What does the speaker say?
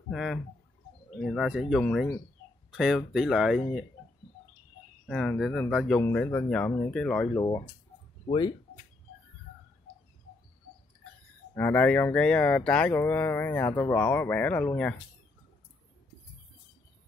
Người ta sẽ dùng để theo tỷ lệ để người ta dùng để người ta nhuộm những cái loại lụa quý. Đây trong cái trái của nhà tôi bỏ bẻ ra luôn nha.